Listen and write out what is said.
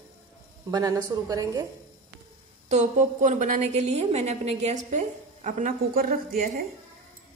बनाना शुरू करेंगे। तो पॉपकॉर्न बनाने के लिए मैंने अपने गैस पे अपना कुकर रख दिया है।